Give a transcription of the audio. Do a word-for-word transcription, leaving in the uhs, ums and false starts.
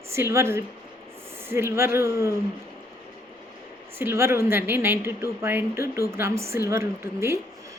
Silver silver silver ఉందండి. Ninety two point two grams silver ఉంటుంది.